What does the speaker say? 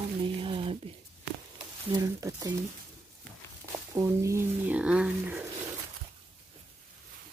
May habi. Meron pa tayong kukunin yan.